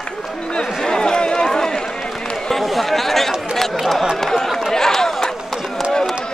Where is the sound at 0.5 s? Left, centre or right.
Left.